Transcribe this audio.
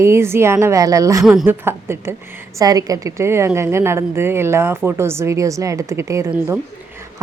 ஈஸியான வேலையெல்லாம் வந்து பார்த்துட்டு சாரீ கட்டிட்டு அங்கங்கே நடந்து எல்லா ஃபோட்டோஸ் வீடியோஸ்லாம் எடுத்துக்கிட்டே இருந்தோம்.